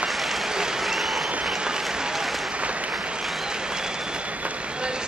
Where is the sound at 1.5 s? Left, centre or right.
Right.